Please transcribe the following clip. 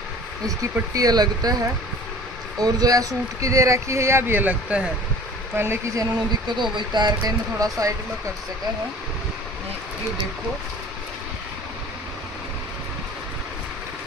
इसकी पट्टी अलग तै है और जो या सूट की दे रखी है, या भी अलग तै है। मान ले किसी ने दिक्कत हो भाई, तार के इन्हें थोड़ा साइड में कर सके है। ये देखो।